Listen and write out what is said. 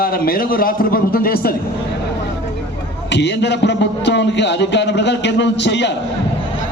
మేరకు రాష్ట్ర ప్రభుత్వం చేస్తుంది. కేంద్ర ప్రభుత్వానికి అధికారం ప్రకారం కేంద్ర ప్రభుత్వం చేయాలి.